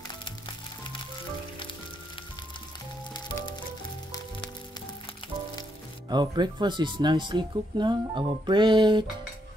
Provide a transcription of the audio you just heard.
Our breakfast is nicely cooked now. Our bread.